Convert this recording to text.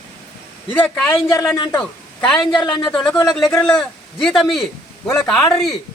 ఇదే కాయంజర్లు అని అంటావు. కాయంజర్లు అన్న వాళ్ళకి లెగరలు జీతం ఇయ్యి, వాళ్ళకి ఆర్డర్ ఇయ్యి.